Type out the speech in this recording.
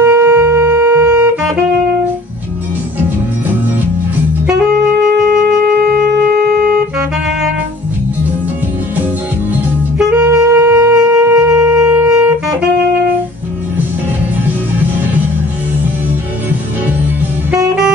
(no speech)